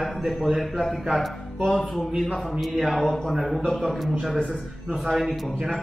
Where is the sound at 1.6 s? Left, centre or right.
Centre.